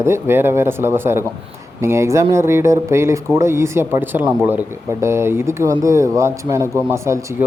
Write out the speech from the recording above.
வேறு வேறு சிலபஸாக இருக்கும். நீங்கள் examiner, reader, bailiff கூட ஈஸியாக படிச்சிடலாம் போல் இருக்குது. பட் இதுக்கு வந்து வாட்ச்மேனுக்கோ மசால்ச்சிக்கோ.